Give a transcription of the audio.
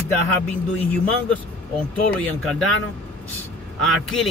That have been doing humongous on Toloui and Cardano are killing.